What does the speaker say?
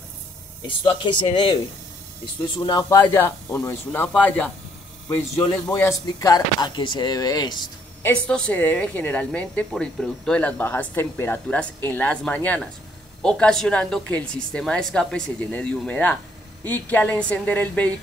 ¿Esto a qué se debe? ¿Esto es una falla o no es una falla? Pues yo les voy a explicar a qué se debe esto. Esto se debe generalmente por el producto de las bajas temperaturas en las mañanas, ocasionando que el sistema de escape se llene de humedad y que al encender el vehículo